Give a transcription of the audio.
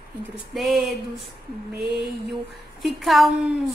Entre os dedos, no meio. Fica uns